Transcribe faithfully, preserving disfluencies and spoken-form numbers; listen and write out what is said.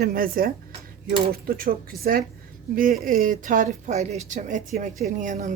Meze yoğurtlu çok güzel bir e, tarif paylaşacağım et yemeklerinin yanında.